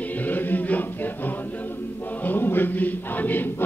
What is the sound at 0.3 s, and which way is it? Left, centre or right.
Choir, left.